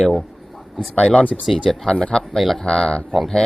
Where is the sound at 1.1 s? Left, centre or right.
Left.